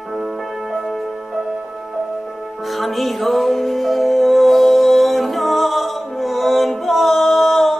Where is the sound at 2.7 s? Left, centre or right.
Centre.